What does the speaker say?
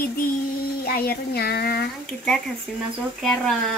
Di airnya kita kasih masuk carrot.